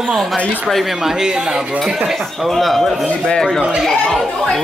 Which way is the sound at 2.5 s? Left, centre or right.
Centre.